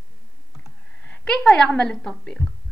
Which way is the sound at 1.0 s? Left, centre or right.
Centre.